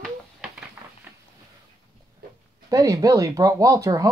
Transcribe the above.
Betty and Billy brought Walter home.